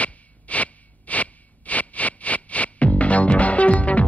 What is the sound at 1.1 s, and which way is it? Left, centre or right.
Music, left.